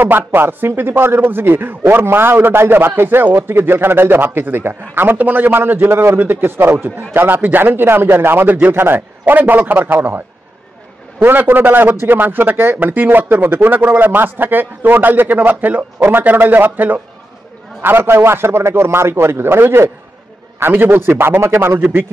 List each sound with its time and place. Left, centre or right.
0.0 s a man's voice: right
11.2 s a man's voice: right